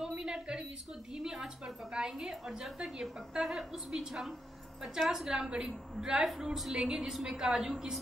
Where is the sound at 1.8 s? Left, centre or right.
Right.